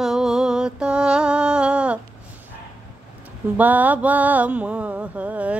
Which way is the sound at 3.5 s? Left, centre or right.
Right.